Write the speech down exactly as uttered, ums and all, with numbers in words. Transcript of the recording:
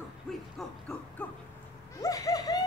We go, go, go.